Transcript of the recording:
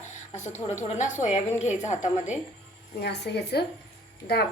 असं थोडं थोडं ना सोयाबीन घ्यायचं हातामध्ये आणि असं ह्याचं दाब.